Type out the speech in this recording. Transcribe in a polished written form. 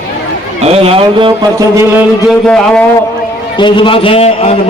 હવે રાહુલદેવ પાછળથી લઈ લીધો તો આવો સ્ટેજ માથે અને.